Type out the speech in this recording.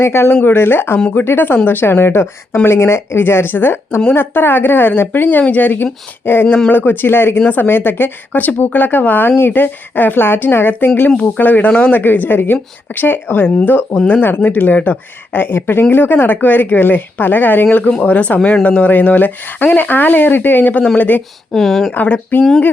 അതിനേക്കാളും കൂടുതൽ അമ്മുക്കുട്ടിയുടെ സന്തോഷമാണ് കേട്ടോ നമ്മളിങ്ങനെ വിചാരിച്ചത്. അമ്മുവിന് അത്ര ആഗ്രഹമായിരുന്നു. എപ്പോഴും ഞാൻ വിചാരിക്കും നമ്മൾ കൊച്ചിയിലായിരിക്കുന്ന സമയത്തൊക്കെ കുറച്ച് പൂക്കളൊക്കെ വാങ്ങിയിട്ട് ഫ്ലാറ്റിനകത്തെങ്കിലും പൂക്കളം ഇടണമെന്നൊക്കെ വിചാരിക്കും. പക്ഷേ എന്തോ ഒന്നും നടന്നിട്ടില്ല കേട്ടോ. എപ്പോഴെങ്കിലുമൊക്കെ നടക്കുമായിരിക്കും അല്ലേ, പല കാര്യങ്ങൾക്കും ഓരോ സമയമുണ്ടെന്ന് പറയുന്ന പോലെ. അങ്ങനെ ആ ലെയർ ഇട്ട് കഴിഞ്ഞപ്പോൾ നമ്മളിതേ അവിടെ പിങ്ക്.